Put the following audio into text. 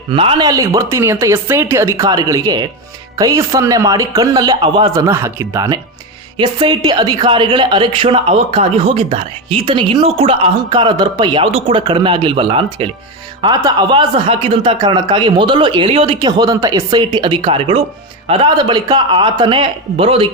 ನಾನೇ ಅಲ್ಲಿಗೆ ಬರ್ತೀನಿ ಅಂತ SIT ಅಧಿಕಾರಿಗಳಿಗೆ ಕೈ ಸನ್ನೆ ಮಾಡಿ ಕಣ್ಣಲ್ಲೇ ಅವಾಜನ್ನು ಹಾಕಿದ್ದಾನೆ. SIT ಅಧಿಕಾರಿಗಳೇ ಅರೆಕ್ಷಣ ಅವಕ್ಕಾಗಿ ಹೋಗಿದ್ದಾರೆ. ಈತನಿಗೆ ಇನ್ನೂ ಕೂಡ ಅಹಂಕಾರ, ದರ್ಪ ಯಾವುದೂ ಕೂಡ ಕಡಿಮೆ ಆಗ್ಲಿಲ್ವಲ್ಲ ಅಂತ ಹೇಳಿ ಆತ ಅವಾಜ್ ಹಾಕಿದಂಥ ಕಾರಣಕ್ಕಾಗಿ ಮೊದಲು ಎಳೆಯೋದಕ್ಕೆ ಹೋದಂಥ SIT ಅಧಿಕಾರಿಗಳು ಅದಾದ ಬಳಿಕ ಆತನೇ ಬರೋದಕ್ಕೆ.